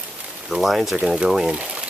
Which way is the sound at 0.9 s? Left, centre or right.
Centre.